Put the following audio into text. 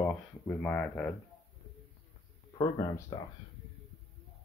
Off with my iPad, program stuff.